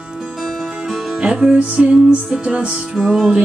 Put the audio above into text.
Ever since the dust rolled